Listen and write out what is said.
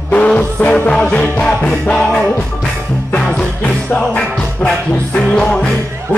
Do selvagem capital, fazem questão pra que se honre.